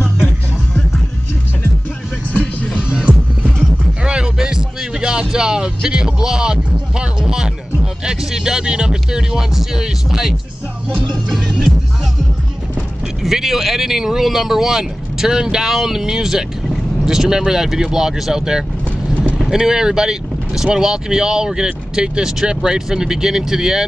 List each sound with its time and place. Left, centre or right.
2.8 s music: centre
4.0 s speech: centre
11.3 s speech: centre
13.2 s speech: centre